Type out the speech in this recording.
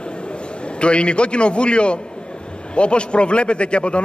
Το Ελληνικό Κοινοβούλιο, όπως προβλέπεται και από τον